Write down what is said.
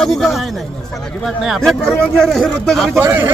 लागू का? नाही, नाही, नाही, अजिबात नाही. आपण हे परवानगी आहे, हे रद्द झाली तर.